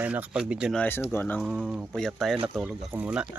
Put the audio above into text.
Ay nakapag-video na ayos ko nang puyat tayo, natulog ako muna.